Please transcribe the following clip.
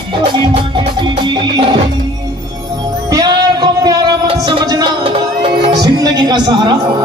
कोणी मागे बीवी. प्यार को प्यारा मत समझना, जिंदगी का सहारा.